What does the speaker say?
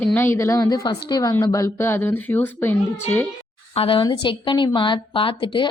பார்த்தீங்கன்னா இதெல்லாம் வந்து ஃபஸ்ட்டே வாங்கின பல்பு, அது வந்து ஃப்யூஸ் போயிருந்துச்சு. அதை வந்து செக் பண்ணி பார்த்துட்டு.